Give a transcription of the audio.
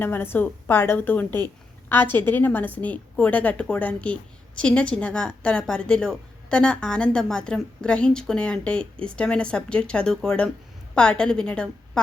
మనసు పాడవుతూ ఉంటే ఆ చెదిరిన మనసుని కూడగట్టుకోవడానికి చిన్న చిన్నగా తన పరిధిలో తన ఆనందం మాత్రం గ్రహించుకునే అంటే ఇష్టమైన సబ్జెక్ట్ చదువుకోవడం, పాటలు వినడం.